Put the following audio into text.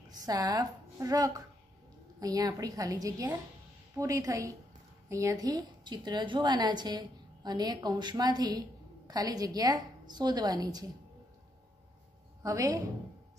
સાફ રખ. અહીંયા આપણી ખાલી જગ્યા પૂરી થઈ. અહીંયાથી ચિત્ર જોવાના છે અને કૌંસમાંથી ખાલી જગ્યા શોધવાની છે. હવે.